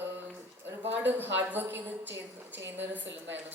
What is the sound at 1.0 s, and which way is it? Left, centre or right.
Speech, right.